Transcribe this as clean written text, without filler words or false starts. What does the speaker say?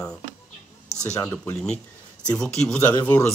Ce genre de polémique. C'est vous qui vous avez vos raisons.